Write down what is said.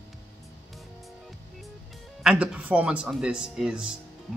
And the performance on this is